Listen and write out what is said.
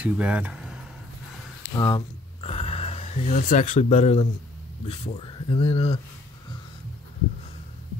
Too bad. Yeah, that's actually better than before. And then.